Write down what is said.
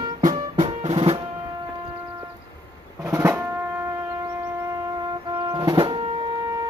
(no speech)